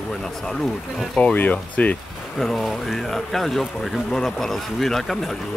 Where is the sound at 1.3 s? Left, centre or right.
Left.